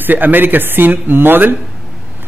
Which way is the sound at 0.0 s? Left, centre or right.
Right.